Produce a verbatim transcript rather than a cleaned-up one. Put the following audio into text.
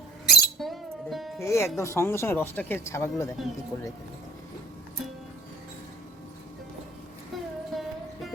এদের খেয়ে একদম সঙ্গে সঙ্গে রসটা খেয়ে ছাবাগুলো দেখেন কি করে রেখে দেয়।